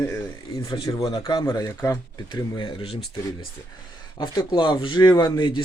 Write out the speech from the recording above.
Інфрачервона камера, яка підтримує режим стерильності. Автоклав вживаний.